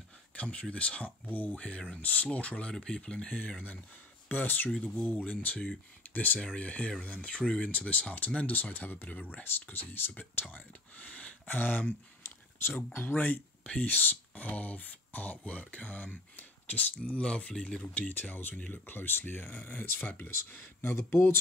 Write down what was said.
come through this hut wall here and slaughter a load of people in here, and then burst through the wall into this area here, and then through into this hut, and then decide to have a bit of a rest because he's a bit tired. So great piece of artwork. Just lovely little details when you look closely. It's fabulous. Now the boards